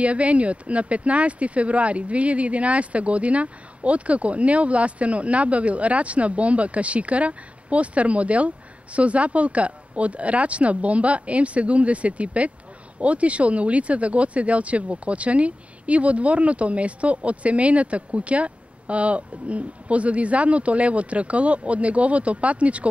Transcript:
Пријавениот на 15 февруари 2011 година, откако неовластено набавил рачна бомба кашикара, постар модел, со запалка од рачна бомба М75, отишол на улицата Гоце Делчев во Кочани и во дворното место од семејната куќа, позади задното лево тркало од неговото патничко